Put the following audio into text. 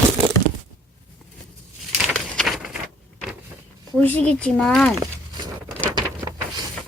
보시겠지만.